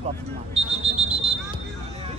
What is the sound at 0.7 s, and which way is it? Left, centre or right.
Smoke detector, centre.